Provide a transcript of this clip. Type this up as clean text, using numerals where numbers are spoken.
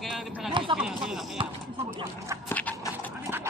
Kaya.